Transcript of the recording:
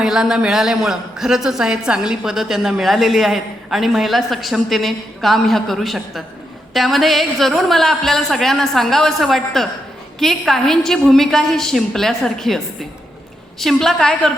महिलांना मिळाल्यामुळं खरंचच आहे, चांगली पदं त्यांना मिळालेली आहेत आणि महिला सक्षमतेने काम ह्या करू शकतात. त्यामध्ये एक जरूर मला आपल्याला सगळ्यांना सांगावंसं वाटतं की काहींची भूमिका ही शिंपल्यासारखी असते. शिंपला काय करतो?